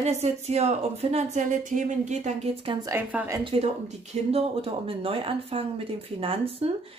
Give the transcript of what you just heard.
Wenn es jetzt hier um finanzielle Themen geht, dann geht es ganz einfach entweder um die Kinder oder um einen Neuanfang mit den Finanzen.